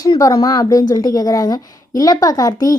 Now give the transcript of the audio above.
போகிறோமா அப்படின்னு சொல்லிட்டு கேட்குறாங்க. இல்லைப்பா கார்த்தி,